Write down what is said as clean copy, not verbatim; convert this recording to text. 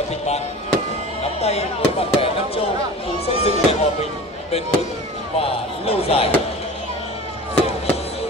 Tình bạn, nắm tay với bạn bè Nam Châu cùng xây dựng nền hòa bình bền vững và lâu dài.